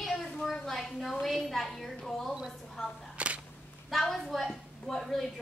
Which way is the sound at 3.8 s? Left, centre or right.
Centre.